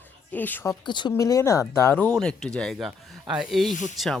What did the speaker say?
এই সব কিছু মিলিয়ে না দারুণ একটি জায়গা। আর এই হচ্ছে।